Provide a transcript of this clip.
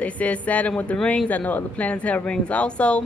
They said Saturn with the rings. I know other planets have rings also.